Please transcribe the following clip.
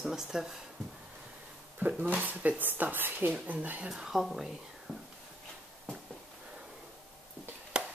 Must have put most of its stuff here in the hallway.